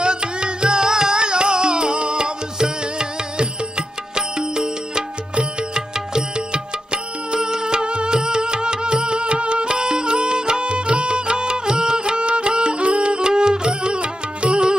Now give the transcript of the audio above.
દીજે આવશે.